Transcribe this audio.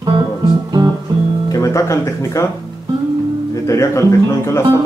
Μάλιστα. Και μετά καλλιτεχνικά, η εταιρεία καλλιτεχνών και όλα αυτά.